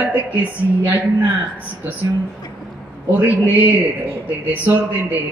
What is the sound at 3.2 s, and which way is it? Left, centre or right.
Speech, right.